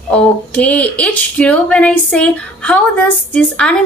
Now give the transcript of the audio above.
Okay, each group, when I say, how does this animal